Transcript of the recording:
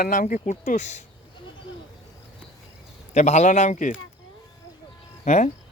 নাম কি কুট্টুস? ভালো নাম কি? হ্যাঁ।